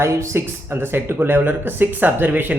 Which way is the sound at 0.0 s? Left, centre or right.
Right.